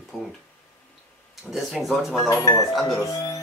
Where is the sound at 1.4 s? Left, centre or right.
Centre.